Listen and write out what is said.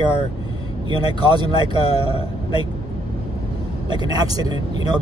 Or, you know, like causing like an accident, you know.